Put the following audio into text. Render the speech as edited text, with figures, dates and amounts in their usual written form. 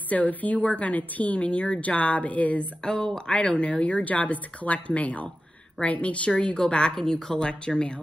So if you work on a team and your job is, oh, I don't know, your job is to collect mail, right? Make sure you go back and you collect your mail.